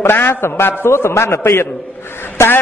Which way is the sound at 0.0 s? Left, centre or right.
Left.